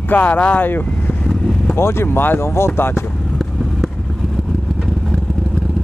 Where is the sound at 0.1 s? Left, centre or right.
Left.